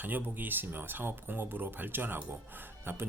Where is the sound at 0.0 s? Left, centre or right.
Right.